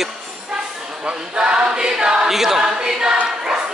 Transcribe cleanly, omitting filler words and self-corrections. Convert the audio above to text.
Gigit dong.